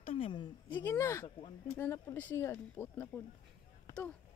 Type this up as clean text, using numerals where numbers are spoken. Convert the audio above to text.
Tang na mong Sige na. Sa kuan. Nana po siya, buot na po. To.